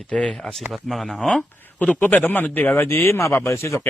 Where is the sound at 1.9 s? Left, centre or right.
Left.